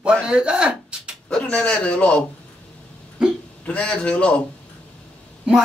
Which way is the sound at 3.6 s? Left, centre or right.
Left.